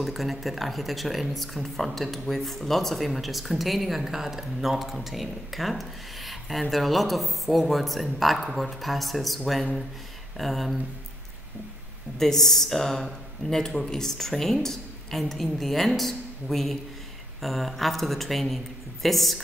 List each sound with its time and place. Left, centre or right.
0.0 s speech: centre
12.2 s speech: centre